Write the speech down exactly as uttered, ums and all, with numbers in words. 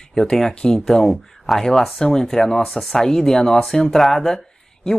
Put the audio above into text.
Eu tenho aqui então a relação entre a nossa saída e a nossa entrada, e o